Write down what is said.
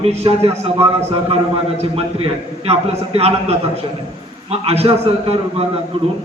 अमित शाह या सहकार विभागाचे मंत्री आहेत, हे आपल्यासाठी आनंदाचा क्षण आहे. मग अशा सहकार विभागाकडून.